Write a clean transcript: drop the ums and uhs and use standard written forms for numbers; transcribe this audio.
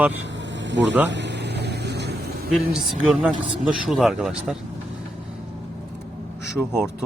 Var burada. Birincisi görünen kısımda şurada arkadaşlar. Şu hortum.